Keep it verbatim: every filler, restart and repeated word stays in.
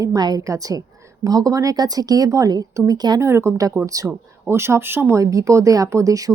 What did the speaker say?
মায়ের কাছে। ভগবানের কাছে গিয়ে বলে, তুমি কেন এরকমটা করছো? ও সব সময় বিপদে আপদে।